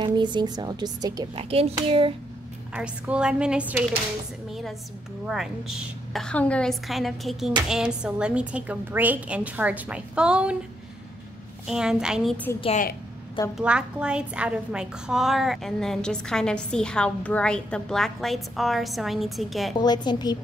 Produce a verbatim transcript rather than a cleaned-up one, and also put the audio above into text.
I'm using, so I'll just stick it back in here. Our school administrators made us brunch. The hunger is kind of kicking in, so let me take a break and charge my phone. And I need to get the black lights out of my car and then just kind of see how bright the black lights are. So I need to get bulletin paper.